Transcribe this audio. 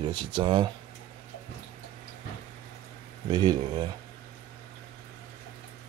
就是知影欲彼个。